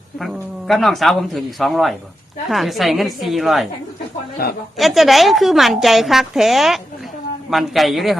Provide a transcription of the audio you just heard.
ก็น้องสาวผมถืออีก200บ่ ค่ะ ไปใส่เงิน400 ครับ เอ๊ะจะได้คือมั่นใจคักแท้ มั่นใจอยู่เด้